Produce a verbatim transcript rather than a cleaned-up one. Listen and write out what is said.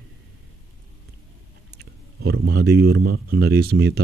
और महादेवी वर्मा, नरेश मेहता।